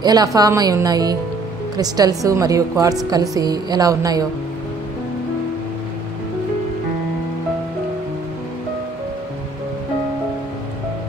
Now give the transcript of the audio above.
ఎలా ఫామ్ అయి ఉన్నాయి క్రిస్టల్స్ మరియు క్వార్ట్స్ కలిసి ఎలా ఉన్నాయో.